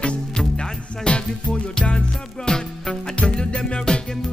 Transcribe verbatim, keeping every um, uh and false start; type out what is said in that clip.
Dance a before you dance abroad. I tell you them your reggae music.